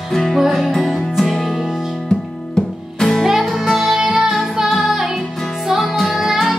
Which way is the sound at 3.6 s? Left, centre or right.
Centre.